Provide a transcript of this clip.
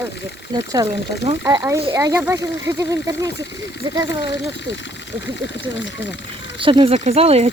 Для челенджа, ну? А я бачила, що ти в інтернеті заказувала одну штучку. Хотіла заказати. Ще не заказала, я.